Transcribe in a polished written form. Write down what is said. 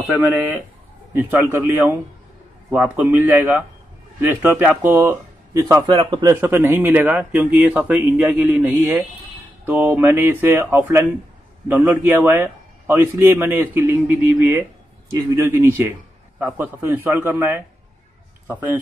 Software मैंने install कर लिया हूँ, वो आपको मिल जाएगा प्ले स्टोर पे। आपको ये सॉफ्टवेयर आपको प्ले स्टोर पे नहीं मिलेगा क्योंकि ये सॉफ्टवेयर इंडिया के लिए नहीं है। तो मैंने इसे ऑफलाइन डाउनलोड किया हुआ है और इसलिए मैंने इसकी लिंक भी दी हुई है इस वीडियो के नीचे। तो आपको सॉफ्टवेयर इंस्टॉल करना है। सॉफ्टवेयर।